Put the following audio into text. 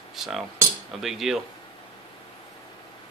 So, no big deal.